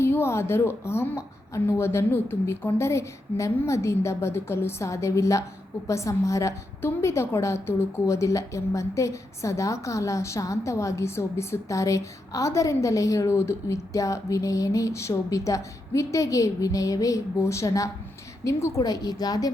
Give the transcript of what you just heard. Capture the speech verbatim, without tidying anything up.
ಆದರೂ ಅಹಂ ಅನ್ನುವುದನ್ನು ತುಂಬಿಕೊಂಡರೆ ನೆಮ್ಮದಿಯಿಂದ ಬದುಕಲು ಸಾಧ್ಯವಿಲ್ಲ. ಉಪಸಂಹಾರ: ತುಂಬಿದ ಕೊಡ ತುಳುಕುವುದಿಲ್ಲ ಎಂಬಂತೆ ಸದಾಕಾಲ ಶಾಂತವಾಗಿ ಶೋಭಿಸುತ್ತಾರೆ. ಆದ್ದರಿಂದಲೇ ಹೇಳುವುದು ವಿದ್ಯಾ ವಿನಯೇನ ಶೋಭಿತ, ವಿದ್ಯೆಗೆ ವಿನಯವೇ ಭೂಷಣ. ನಿಮಗೂ ಕೂಡ ಈ ಗಾದೆ.